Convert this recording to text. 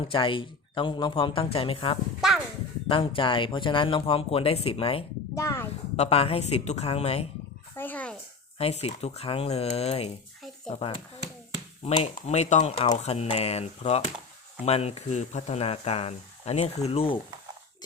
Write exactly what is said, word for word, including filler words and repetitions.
ใจต้องน้องพร้อมตั้งใจไหมครับ ตั้ง ตั้งใจ เพราะฉะนั้นน้องพร้อมควรได้สิบไหม ได้ ป้าปาให้สิบทุกครั้งไหม ไม่ให้ ให้สิบทุกครั้งเลย ให้เจ็บ ป๊าป๊า ทุกครั้งเลย ไม่ไม่ต้องเอาคะแนน เพราะมันคือพัฒนาการ อันนี้คือลูก